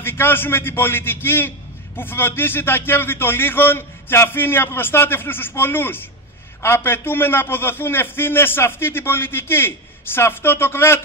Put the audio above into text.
Δικάζουμε την πολιτική που φροντίζει τα κέρδη των λίγων και αφήνει απροστάτευτους τους πολλούς. Απαιτούμε να αποδοθούν ευθύνες σε αυτή την πολιτική, σε αυτό το κράτος.